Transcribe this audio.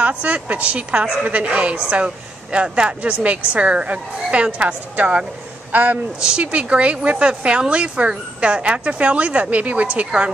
Basset, but she passed with an A, so that just makes her a fantastic dog. She'd be great with a family, for the active family that maybe would take her on.